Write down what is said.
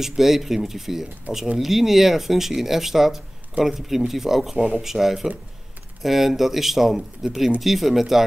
B primitiveren. Als er een lineaire functie in f staat, kan ik de primitieve ook gewoon opschrijven. En dat is dan de primitieve met daar